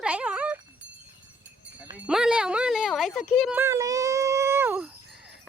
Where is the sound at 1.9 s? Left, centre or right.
Centre.